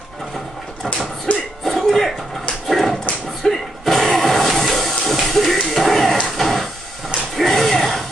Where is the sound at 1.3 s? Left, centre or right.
Left.